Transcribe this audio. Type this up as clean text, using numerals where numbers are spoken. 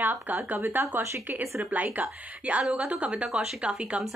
आपका कविता कौशिक के इस रिप्लाई का? याद होगा तो कविता कौशिक काफी कम।